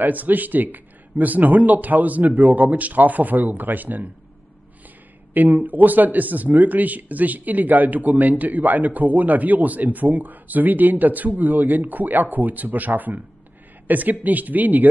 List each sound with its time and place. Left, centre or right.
0.0 s speech: right
5.3 s speech: right